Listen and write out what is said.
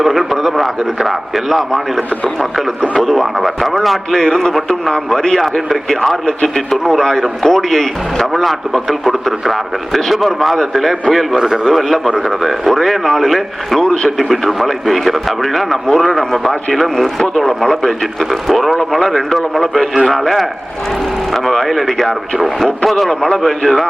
அவர்கள் பிரதமராக இருக்கிறார். எல்லா மாநிலத்துக்கும் மக்களுக்கும் பொதுவானவர். தமிழ்நாட்டிலே இருந்து மட்டும் நாம் வரியாக இன்றைக்கு 6,90,000 கோடியை தமிழ்நாட்டு மக்கள் கொடுத்திருக்கிறார்கள். டிசம்பர் மாதத்திலே புயல் வருகிறது, வெள்ளம் வருகிறது. ஒரே நாளிலே 100 சென்டிமீட்டர் மழை பெய்கிறது. அப்படின்னா நம்ம ஊர்ல நம்ம பாஷையில 30 மழை பெஞ்சிருக்குது. ஒரு மழை ரெண்டோள மழை பெஞ்சதுனால நம்ம வயல் அடிக்க ஆரம்பிச்சிருவோம். 30 மழை பெஞ்சதுன்னா.